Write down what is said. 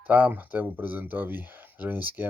Tam temu prezydentowi Żeleńskiemu.